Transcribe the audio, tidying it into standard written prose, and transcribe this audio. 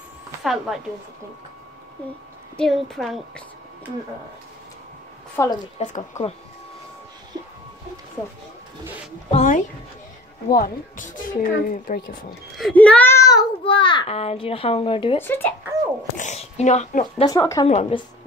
Felt like doing something. Doing pranks. Follow me. Let's go. Come on. So, I want to break your phone. No! And you know how I'm going to do it? Shut it out. You know, no, that's not a camera. I'm just.